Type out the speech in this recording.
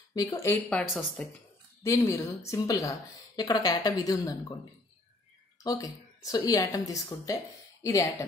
మీకు 8 పార్ట్స్ వస్తాయి. దీన్ని మీరు సింపుల్గా ఇక్కడ ఒక యాటమ్ ఇది ఉందనుకోండి. ఓకే, సో ఈ యాటమ్ తీసుకుంటే ఇది యాటమ్.